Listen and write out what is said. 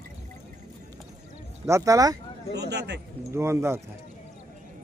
दाताला दोन दात आहे.